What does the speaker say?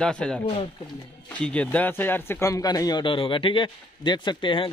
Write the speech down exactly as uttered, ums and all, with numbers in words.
दस हज़ार का। ठीक है, दस हज़ार से कम का नहीं ऑर्डर होगा। ठीक है, देख सकते हैं।